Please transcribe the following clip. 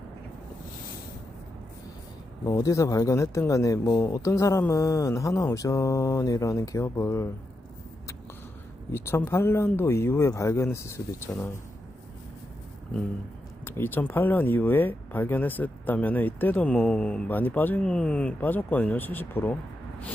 뭐 어디서 발견했든 간에 뭐 어떤 사람은 한화오션이라는 기업을 2008년도 이후에 발견했을 수도 있잖아. 2008년 이후에 발견했었다면은 이때도 뭐 많이 빠졌거든요. 70%.